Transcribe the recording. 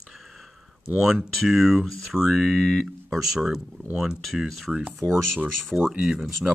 1, 2, 3, or sorry, 1, 2, 3, 4. So there's 4 evens. Now